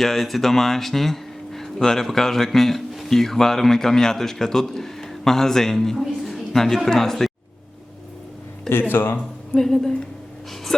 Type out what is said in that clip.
Яйці домашні. Зараз я покажу, як ми їх варимо, яка м'яточка тут в магазині. Нам дід приносить яйцо. Виглядає.